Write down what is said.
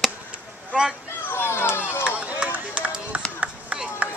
Strike.